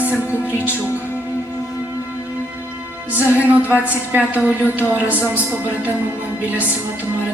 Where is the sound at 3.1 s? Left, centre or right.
Right.